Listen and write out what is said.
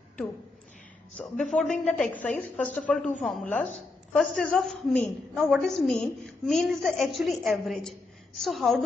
2. So before doing that exercise, first of all, two formulas. First is of mean. Now what is mean? Mean is the actually average. So how do